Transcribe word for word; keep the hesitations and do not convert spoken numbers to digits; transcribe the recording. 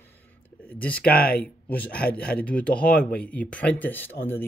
This guy was had, had to do it the hard way. He apprenticed under the